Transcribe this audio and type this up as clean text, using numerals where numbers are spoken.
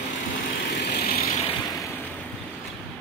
(no speech)